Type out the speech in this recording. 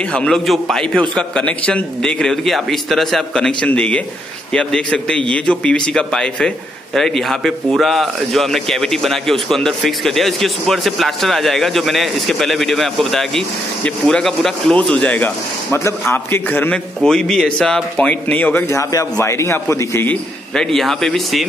हम लोग जो पाइप है उसका कनेक्शन देख रहे हो कि आप इस तरह से आप कनेक्शन देंगे। ये आप देख सकते हैं ये जो पीवीसी का पाइप है, राइट, यहाँ पे पूरा जो हमने कैविटी बना के उसको अंदर फिक्स कर दिया। इसके ऊपर से प्लास्टर आ जाएगा, जो मैंने इसके पहले वीडियो में आपको बताया कि ये पूरा का पूरा क्लोज हो जाएगा। मतलब आपके घर में कोई भी ऐसा पॉइंट नहीं होगा जहाँ पे आप वायरिंग आपको दिखेगी, राइट। यहाँ पे भी सेम।